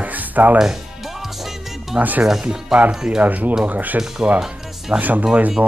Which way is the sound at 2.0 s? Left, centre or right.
Right.